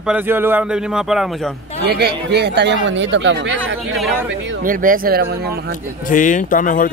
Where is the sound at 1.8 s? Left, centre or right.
Right.